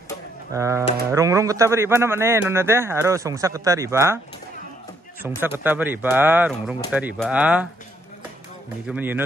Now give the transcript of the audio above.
Rongrong gitaba re·bana man·e, nonade, aro Songsak gita re·baa. Songsak gitaba re·baa, Rongrong gita re·baa. Unigimin iano.